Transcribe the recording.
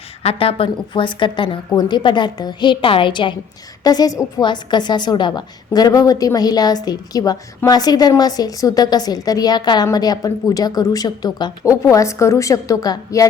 आता आपण उपवास करताना कोणते पदार्थ हे टाळायचे आहे, तसेच उपवास कसा सोडावा, गर्भवती महिला असतील किंवा मासिक धर्म असेल, सूतक असेल तर या काळामध्ये आपण पूजा करू शकतो का, उपवास करू शकतो का, या.